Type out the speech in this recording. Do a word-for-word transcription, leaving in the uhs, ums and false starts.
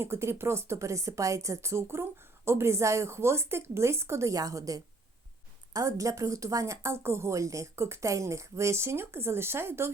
Котрі просто пересипаються цукром, обрізаю хвостик близько до ягоди. А от для приготування алкогольних коктейльних вишеньок залишаю довгі.